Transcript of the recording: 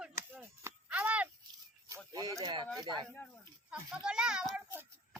আবার। এই দেখ, এই দেখ। ছক্কা বলে আবার।